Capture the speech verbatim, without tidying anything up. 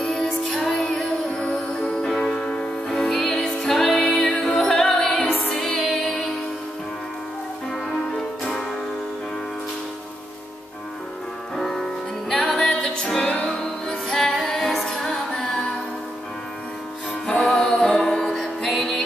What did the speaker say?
It is Caillou, it is Caillou, how you sing. And now that the truth has come out, oh, that pain you